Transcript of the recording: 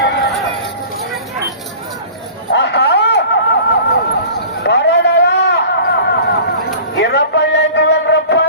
ఆహా! పరడలా 25,000 రూపాయలు.